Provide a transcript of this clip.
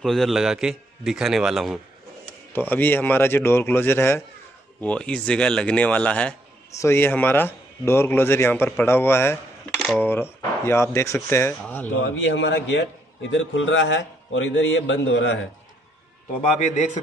Closure लगा के दिखाने वाला हूँ। तो अभी हमारा जो डोर क्लोजर है वो इस जगह लगने वाला है। सो ये हमारा डोर क्लोजर यहाँ पर पड़ा हुआ है और ये आप देख सकते हैं। तो अभी हमारा गेट इधर खुल रहा है और इधर ये बंद हो रहा है। तो अब आप ये देख सकते।